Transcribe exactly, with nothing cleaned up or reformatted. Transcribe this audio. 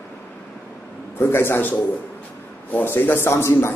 佢計晒數嘅，哦，死得三千萬。